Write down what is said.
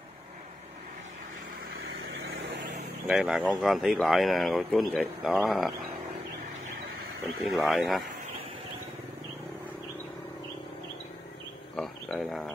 Đây là con kênh thủy lợi nè cô chú anh chị, đó kênh thủy lợi ha. Đây là.